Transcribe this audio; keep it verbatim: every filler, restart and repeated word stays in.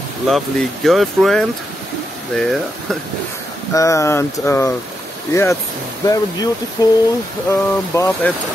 Lovely girlfriend there. And uh, yeah, it's very beautiful, um, but at